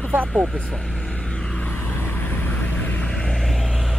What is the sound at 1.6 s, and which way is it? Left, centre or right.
Vehicle, left.